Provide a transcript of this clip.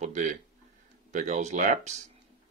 Poder pegar os laps.